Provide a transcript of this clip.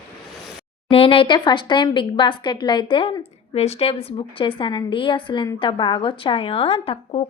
నేనైతే first time big బాస్కెట్లో అయితే vegetables book చేశానండి. అసలు ఎంత బాగా వచ్చాయో, తక్కువ.